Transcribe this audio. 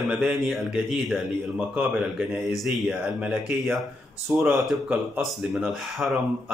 المباني الجديدة للمقابر الجنائزية الملكية صورة طبق الأصل من الحرم.